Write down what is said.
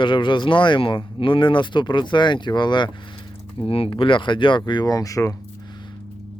Каже, вже знаємо, ну не на 100%, але бляха, дякую вам, що.